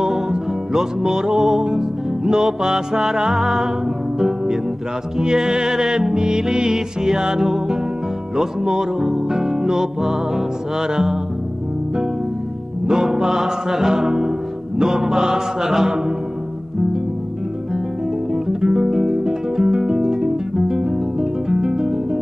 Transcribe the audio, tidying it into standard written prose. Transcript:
Los moros no pasarán, mientras quieren milicianos, los moros no pasarán, no pasarán, no pasarán.